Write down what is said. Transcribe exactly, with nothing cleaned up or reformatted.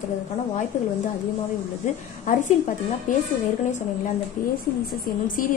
வாய்ப்புகள் வந்து அதிகமாகவே உள்ளது. அரிசியில் பார்த்தீங்கன்னா பேசி ஏற்கனவே சொன்னீங்களா, அந்த பேசிலீசஸ் என்னும் சீரிய.